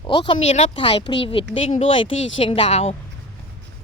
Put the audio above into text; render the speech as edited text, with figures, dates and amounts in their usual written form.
โอ้เขามีรับถ่ายพรีเวดดิ้งด้วยที่เชียงดาว